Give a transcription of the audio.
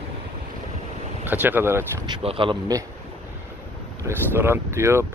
Kaça kadar açıkmış bakalım bir. Restoran diyor.